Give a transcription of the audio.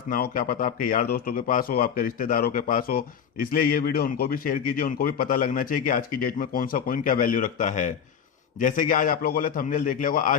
ना हो, क्या पता आपके यार दोस्तों के पास हो, आपके रिश्तेदारों के पास हो, इसलिए ये वीडियो उनको भी शेयर कीजिए, उनको भी पता लगना चाहिए कि आज की डेट में कौन सा कॉइन क्या वैल्यू रखता है। जैसे कि आज आप लोगों ने थंबनेल देख लिया होगा, आज।